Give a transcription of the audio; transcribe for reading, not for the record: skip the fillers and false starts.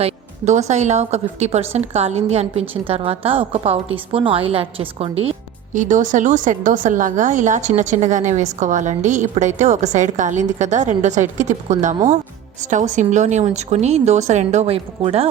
దోశ ఇలా ఒక 50% కాలింది అనిపించిన తర్వాత ఒక పావు tea spoon oil add చేసుకోండి. ఈ దోశలు సెట్ దోశల్లాగా ఇలా చిన్న చిన్నగానే వేసుకోవాలండి. ఇప్పుడైతే ఒక సైడ్ కాలింది కదా, రెండో సైడ్కి తిప్పుకుందాము. స్టవ్ సిమ్లోనే ఉంచుకుని దోశ రెండో వైపు కూడా